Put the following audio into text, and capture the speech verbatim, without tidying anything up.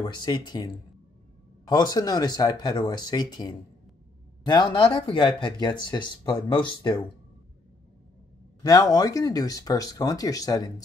O S eighteen, also known as iPadOS eighteen. Now, not every iPad gets this, but most do. Now, all you're gonna do is first go into your settings.